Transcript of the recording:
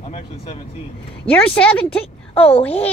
I'm actually 17. You're 17? Oh,